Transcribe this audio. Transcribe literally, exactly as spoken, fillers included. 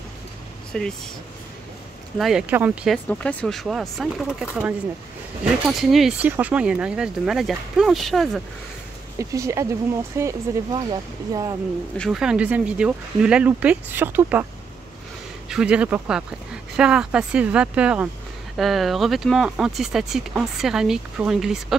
Celui-ci. Là, il y a quarante pièces. Donc là, c'est au choix à cinq euros quatre-vingt-dix-neuf. Je vais continuer ici. Franchement, il y a un arrivage de malade. Il y a plein de choses. Et puis, j'ai hâte de vous montrer. Vous allez voir, il y a, il y a, je vais vous faire une deuxième vidéo. Ne la loupez surtout pas. Je vous dirai pourquoi après. Fer à repasser vapeur. Euh, revêtement antistatique en céramique pour une glisse.